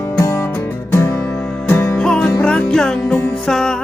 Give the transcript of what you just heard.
พอดรักอย่างหนุ่มสา